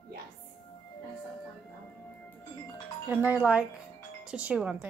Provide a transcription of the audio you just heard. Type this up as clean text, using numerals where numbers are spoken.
Yes. That's so fun though. And they like to chew on things.